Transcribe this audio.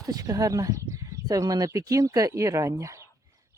Точка гарна. Це в мене пекінка і рання.